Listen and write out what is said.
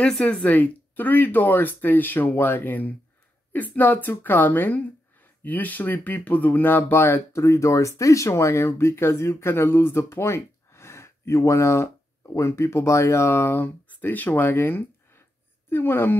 This is a three-door station wagon. It's not too common. Usually people do not buy a three-door station wagon because you kind of lose the point. You wanna, when people buy a station wagon, they want a